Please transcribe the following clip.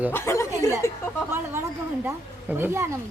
இல்ல, வளர்க்க வேண்டாம். பொய்யான.